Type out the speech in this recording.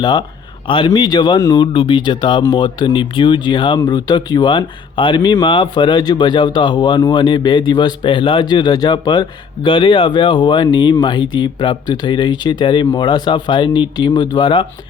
Army જવાનનું ડૂબી જતા મોત નીપજ્યું. જ્યાં મૃતક યુવાન આર્મીમાં ફરજ બજાવતા હોવાનું અને 2 દિવસ પહેલાં જ રજા પર ઘરે આવ્યા હોવાની માહિતી પ્રાપ્ત થઈ રહી છે. ત્યારે મોડાસા ફાયરની ટીમ દ્વારા.